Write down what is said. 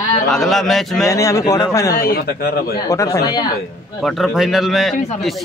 अगला मैच में यानी अभी quarter final में इस।